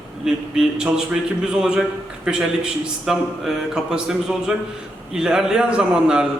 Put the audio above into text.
Bir çalışma ekibimiz olacak. 45-50 kişi istihdam kapasitemiz olacak. İlerleyen zamanlarda